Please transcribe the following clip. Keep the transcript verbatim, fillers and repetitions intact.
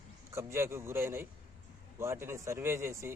కబ్జాకు గురైనాయి. వాటిని సర్వే చేసి.